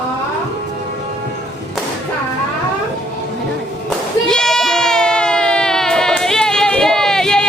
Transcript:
เย้ เย้เย้เย้เย้